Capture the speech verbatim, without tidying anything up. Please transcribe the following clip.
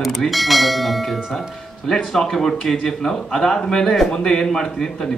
Reach ಮಾಡೋದು ನಮ್ಮ ಕೆಲಸ. So let's talk about K G F. ನಾವು ಅದಾದ್ಮೇಲೆ ಮುಂದೆ ಏನು ಮಾಡ್ತೀನಿ ಅಂತ.